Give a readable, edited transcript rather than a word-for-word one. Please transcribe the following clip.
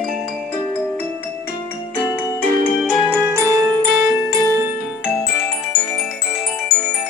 (no speech)